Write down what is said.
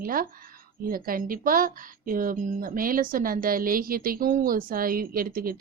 இதை கண்டிப்பாக மேலே சொன்ன அந்த லேகியத்தையும் எடுத்துக்கிட்டு.